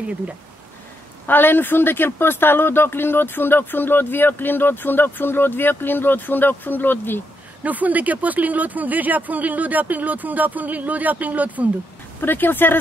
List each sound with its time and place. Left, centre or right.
1.2 s speech: left
7.6 s speech: right
12.2 s speech: left